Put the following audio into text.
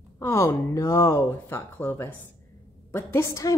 Oh no, thought Clovis. But this time